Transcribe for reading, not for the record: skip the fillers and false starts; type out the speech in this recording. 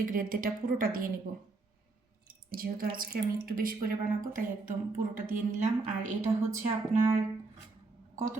গ্রেদেটা পুরোটা দিয়ে নিব। যেহেতু আজকে আমি একটু বেশি করে বানাবো তাই একদম পুরোটা দিয়ে নিলাম। আর এটা হচ্ছে আপনার কত